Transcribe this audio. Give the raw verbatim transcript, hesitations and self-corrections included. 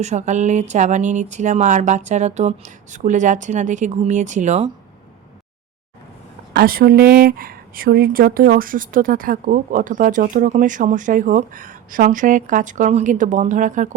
সকালে চা বানিয়ে নিচ্ছিলাম, আর বাচ্চারা তো স্কুলে যাচ্ছে না দেখে ঘুমিয়েছিল। আসলে শরীর যতই অসুস্থতা থাকুক অথবা যত রকমের সমস্যাই হোক, সংসারের কাজকর্ম কিন্তু বন্ধ রাখার।